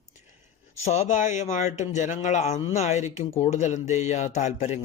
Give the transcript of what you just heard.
സ്വാഭാവികമായിട്ടും ജനങ്ങൾ അന്നായിരിക്കും കൂടുതൽ എന്ത് ചെയ്യുക, താല്പര്യം.